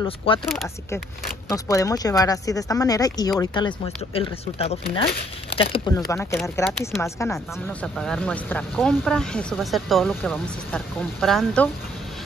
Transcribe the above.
Los cuatro, así que nos podemos llevar así de esta manera y ahorita les muestro el resultado final, ya que pues nos van a quedar gratis más ganancias. Vámonos a pagar nuestra compra. Eso va a ser todo lo que vamos a estar comprando.